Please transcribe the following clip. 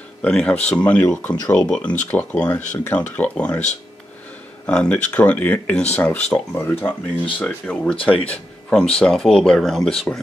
Then you have some manual control buttons clockwise and counterclockwise, and it's currently in south stop mode. That means that it'll rotate from south all the way around this way.